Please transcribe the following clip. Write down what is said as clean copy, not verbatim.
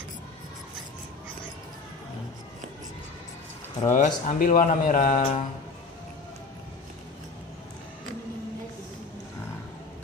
Terus ambil warna merah. Nah.